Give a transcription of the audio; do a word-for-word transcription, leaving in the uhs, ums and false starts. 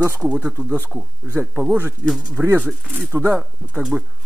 Доску, вот эту доску взять, положить и врезать, и туда как бы.